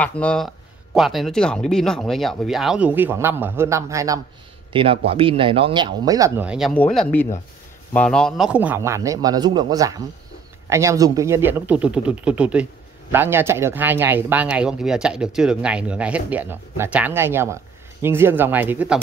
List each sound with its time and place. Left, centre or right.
0.0 s speech: centre